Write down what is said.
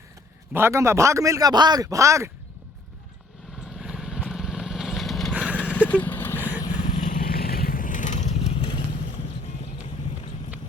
भाग भाग मिल्खा भाग भाग।